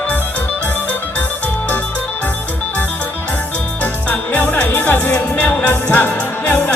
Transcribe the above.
สั่งแนวไหนก็เสียงแนวนั้นสั่งแนวใด